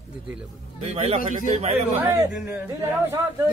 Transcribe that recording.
दै माइ लाफायलै, दै माइ लाफाय।